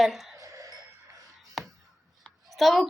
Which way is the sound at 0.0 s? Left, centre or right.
Centre.